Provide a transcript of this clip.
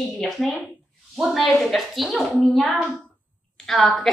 Рельефные. Вот на этой картине у меня как